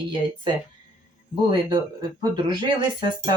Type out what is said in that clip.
І яйце подружилися, стали.